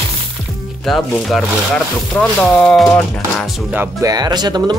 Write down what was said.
Kita bongkar-bongkar truk tronton. Nah, sudah beres ya teman-teman.